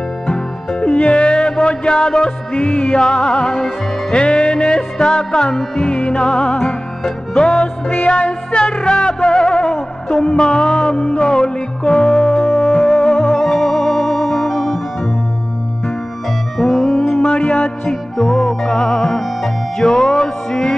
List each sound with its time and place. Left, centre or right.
0.3 s music: centre
3.0 s music: centre
13.4 s music: centre
16.5 s music: centre
17.5 s music: left
18.1 s music: centre